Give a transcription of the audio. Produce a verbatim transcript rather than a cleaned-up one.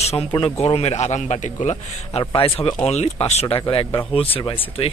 সম্পূর্ণ গরমের আরাম বাটিকগুলো, আর প্রাইস হবে অনলি পাঁচশো টাকা করে একবার হোলসেল প্রাইসে। তো।